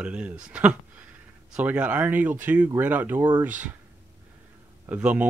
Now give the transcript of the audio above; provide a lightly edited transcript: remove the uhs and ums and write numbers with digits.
It is. So we got Iron Eagle 2, Great Outdoors, The